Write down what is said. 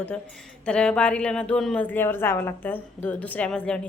होतं. तर बारीला ना दोन मजल्यावर जावं लागतं, दुसऱ्या मजल्यावर.